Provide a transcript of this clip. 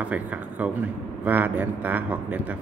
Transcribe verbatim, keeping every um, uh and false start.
Phẩy khác không này và delta hoặc delta.